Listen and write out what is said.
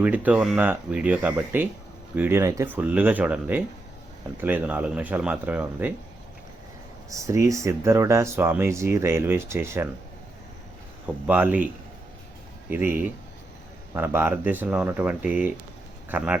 వీడితో ఉన్న వీడియో కాబట్టి వీడియోని అయితే ఫుల్గా చూడండి. ఎంత లేదు, 4 నిమిషాలు మాత్రమే ఉంది. శ్రీ సిద్ధరుడ స్వామీజీ రైల్వే స్టేషన్, హుబ్బాలి. ఇది మన భారతదేశంలో ఉన్నటువంటి కర్ణాటక.